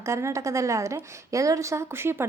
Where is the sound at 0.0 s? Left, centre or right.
Right.